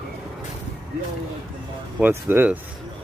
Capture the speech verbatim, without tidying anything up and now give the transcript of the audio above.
What's this?